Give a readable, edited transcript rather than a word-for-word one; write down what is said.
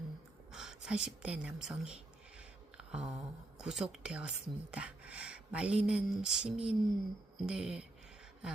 40대 남성이 구속되었습니다. 말리는 시민들.